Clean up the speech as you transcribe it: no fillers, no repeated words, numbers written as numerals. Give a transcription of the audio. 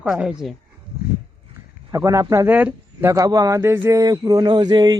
করা হয়েছে। এখন আপনাদের দেখাবো আমাদের যে পুরনো যেই।